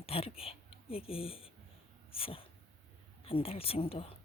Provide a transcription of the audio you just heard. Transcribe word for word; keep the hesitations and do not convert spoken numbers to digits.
다르게 여기서 한 달 정도.